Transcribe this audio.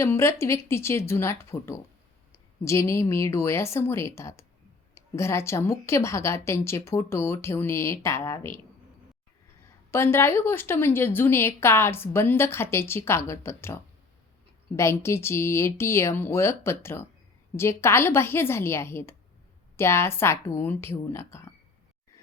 मृत व्यक्तीचे जुनाट फोटो जे नेहमी डोळ्यासमोर येतात, घराच्या मुख्य भागात त्यांचे फोटो ठेवणे टाळावे. 15वी गोष्ट म्हणजे जुने कार्ड्स, बंद खात्याची कागदपत्र, बँकेची ATM ओळखपत्र जे कालबाह्य झाली आहेत त्या साठवून ठेवू नका.